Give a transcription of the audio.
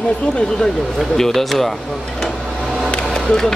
说明书上有的。有的是吧？就是。